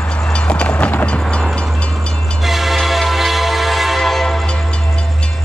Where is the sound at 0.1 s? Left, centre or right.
Left.